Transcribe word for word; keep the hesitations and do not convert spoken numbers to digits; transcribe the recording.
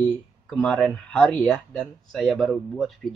kemarin hari ya, dan saya baru buat video.